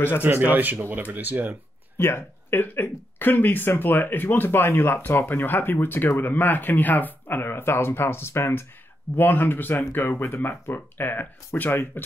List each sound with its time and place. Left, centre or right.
0.2 s speech: right
2.0 s speech: left
5.0 s speech: left
9.1 s speech: left